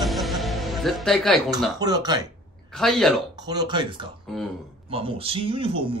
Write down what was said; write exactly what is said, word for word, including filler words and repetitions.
絶対買い、こんなん。これは買い。買いやろ。これは買いですか。うん。まあもう新ユニフォーム。